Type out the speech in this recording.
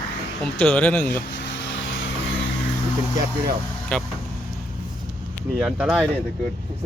ผมเจอเท่าหนึ่งอยู่ มันเป็นแก๊สอยู่แล้ว ครับ นี่อันตรายเนี่ยถ้าเกิด